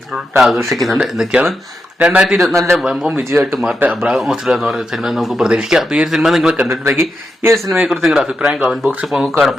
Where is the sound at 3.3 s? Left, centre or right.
Right.